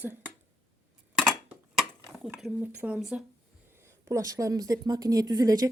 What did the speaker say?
Götürün mutfağımıza. Bulaşıklarımız da hep makineye düzülecek.